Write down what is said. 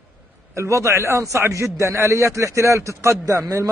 الوضع الآن صعب جدا، آليات الاحتلال بتتقدم من.